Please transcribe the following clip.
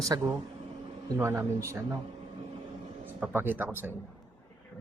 Sago, kinuha namin siya, no? Papakita ko sa inyo.